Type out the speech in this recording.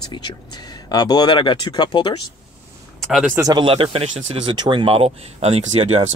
Feature. Below that, I've got two cup holders. This does have a leather finish since it is a touring model. You can see I do have some